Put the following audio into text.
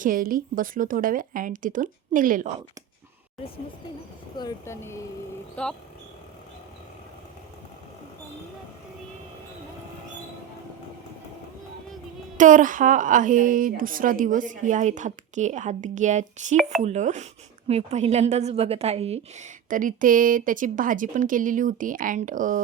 खेळली, बसलो थोडा वेळ अँड तिथून निघलेलो आहोत. ड्रेस मस्त आहे ना, स्कर्ट आणि टॉप. तर हा आहे दुसरा दिवस. ही आहेत हादग्याची फुलं. मी पहिल्यांदाच बघत आहे. तर इथे त्याची भाजी पण केलेली होती अँड.